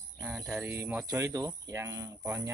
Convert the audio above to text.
Nah, dari Mojo itu yang pohonnya.